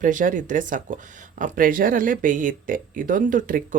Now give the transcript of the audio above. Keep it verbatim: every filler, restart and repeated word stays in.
Pressure ಇದ್ದರೆ ಸಾಕು, ಆ ಪ್ರೆಷರಲ್ಲೇ ಬೇಯುತ್ತೆ. ಇದೊಂದು ಟ್ರಿಕ್ಕು.